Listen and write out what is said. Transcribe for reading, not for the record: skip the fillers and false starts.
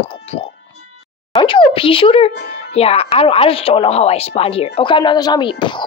Aren't you a pea shooter? Yeah, I just don't know how I spawned here. Okay, I'm not a zombie.